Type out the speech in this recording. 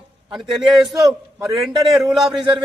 అని తెలియజేస్తూ మరి వెంటనే rule of reservation.